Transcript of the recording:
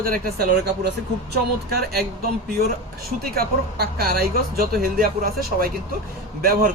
একটা সালোয়ারের কাপড় আছে, খুব চমৎকার, একদম পিওর সুতি কাপড়, পাক্কা 2.5 গজ। যত হেলদি কাপড় আছে সবাই কিন্তু ব্যবহার।